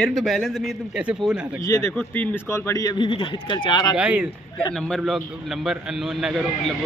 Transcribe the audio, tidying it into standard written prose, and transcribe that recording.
मेरे तो बैलेंस नहीं है, तुम कैसे फोन आ सकता है? ये देखो 3 मिस कॉल पड़ी अभी भी गाइस, कल 4 आती। Guys number block, number unknown ना करो, मतलब।